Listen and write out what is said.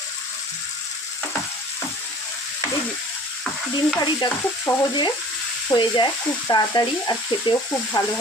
এই ডিম কারিটা খুব সহজে হয়ে যায়, খুব তাড়াতাড়ি, আর খেতেও খুব ভালো।